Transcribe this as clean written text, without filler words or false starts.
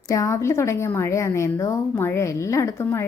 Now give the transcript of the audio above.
രാവിലെ തുടങ്ങിയ മഴയാണ്, എന്തോ മഴ, എല്ലായിടത്തും മഴ.